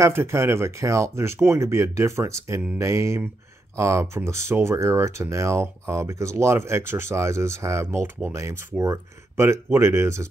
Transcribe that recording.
Have to kind of account, there's going to be a difference in name from the silver era to now, because a lot of exercises have multiple names for it. But what it is is